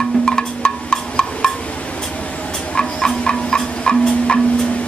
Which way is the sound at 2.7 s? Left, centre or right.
Left.